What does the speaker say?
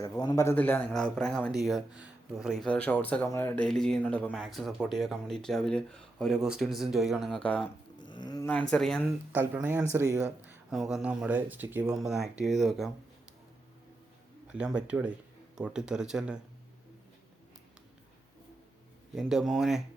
ചിലപ്പോൾ ഒന്നും പറ്റത്തില്ല. നിങ്ങളുടെ അഭിപ്രായം കമൻറ്റ് ചെയ്യുക. ഇപ്പോൾ ഫ്രീ ഫയർ ഷോർട്സൊക്കെ നമ്മൾ ഡെയിലി ചെയ്യുന്നുണ്ട്. അപ്പോൾ മാക്സിമം സപ്പോർട്ട് ചെയ്യുക. കമ്മ്യൂണിറ്റി ടാബിൽ ഓരോ ക്വസ്റ്റ്യൻസും ചോദിക്കണം. നിങ്ങൾക്ക് ആൻസർ ചെയ്യാൻ താല്പര്യമുണ്ടെങ്കിൽ ആൻസർ ചെയ്യുക. നമുക്കൊന്ന് നമ്മുടെ സ്റ്റിക്കി ബോംബ് ഒന്ന് ആക്റ്റീവ് ചെയ്ത് വെക്കാം. എല്ലാം പറ്റുമോടേ? പൊട്ടിത്തെറിച്ചല്ലേ എന്റെ മോനെ.